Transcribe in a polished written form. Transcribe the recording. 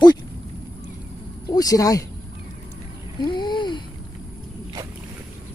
อุ้ย อุ้ยเสียดาย